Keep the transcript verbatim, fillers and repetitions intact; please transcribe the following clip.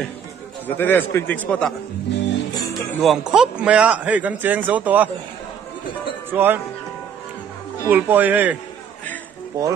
Z S picnic spot ah nuam khop mai a, hei kan cheng zo tawh a, chuan pool pawh hi hei pawl.